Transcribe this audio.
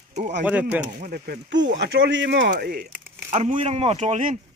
Oh, I don't know what happened. Pu, a ṭawl hi maw, ar hmui rang maw, ṭawl hin.